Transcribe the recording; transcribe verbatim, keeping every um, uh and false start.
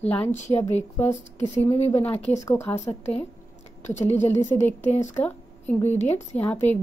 Lunch या breakfast किसी में भी बना के इसको खा सकते हैं। तो चलिए जल्दी से देखते हैं इसका इंग्रेडिएंट्स। यहाँ पे एक